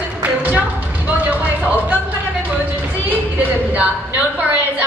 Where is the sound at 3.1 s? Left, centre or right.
Right.